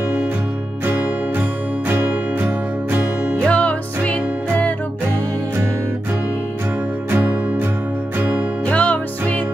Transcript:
You're a sweet little baby. You're a sweet